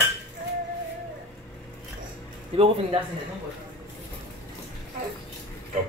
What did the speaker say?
Li poko fin glase nèt non.